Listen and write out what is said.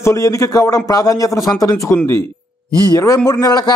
తొలి ఎన్నిక కావడం ప్రాధాన్యతను సంతరించుకుంది. ఈ 23 నెలల.